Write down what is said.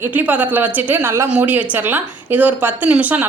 இட்லி பாத்திரத்தில் வச்சுட்டு நல்லா மூடி வச்சிடலாம். இது ஒரு 10 நிமிஷம்.